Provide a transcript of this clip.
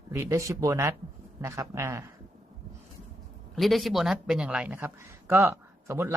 Leadership Bonus นะครับ Leadership Bonus เป็นอย่างไรนะครับ ก็สมมุติ